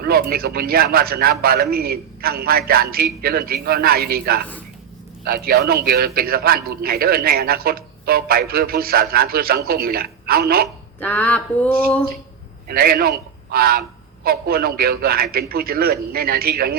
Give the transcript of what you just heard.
รอบนี้ก็บุญญาวาสนาบารมีทั้งพระอาจารย์ที่เจริญศีลภาวนาอยู่นี่ก็สิเอาน้องเบลเป็นสะพานบุญให้เด้อในอนาคตต่อไปเพื่อพุทธศาสนาเพื่อสังคมนี่แหละ เอาเนาะ จ้าปู่ จั่งใดก็น้อง ครอบครัวน้องเบลก็ให้เป็นผู้เจริญในหน้าที่การง